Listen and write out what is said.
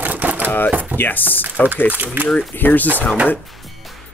Yes. Okay, so here's his helmet.